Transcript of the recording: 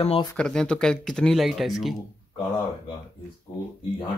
हम ऑफ कर दें तो क्या कितनी लाइट है इसकी? काला होएगा इसको यहाँ।